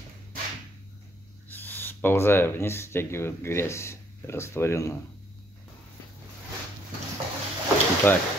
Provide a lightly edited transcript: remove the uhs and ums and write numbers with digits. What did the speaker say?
Сползая вниз, стягивает грязь растворенную. Так.